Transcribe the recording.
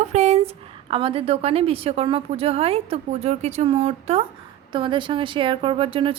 Friends, আমাদের দোকানে বিশ্বকর্মা পুজো হয়, তো পুজোর কিছু মুহূর্ত তোমাদের সঙ্গে শেয়ার করবার জন্য।